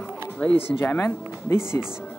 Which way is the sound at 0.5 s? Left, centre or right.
Left.